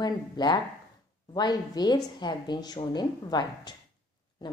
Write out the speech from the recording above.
And black, while waves have been shown in white.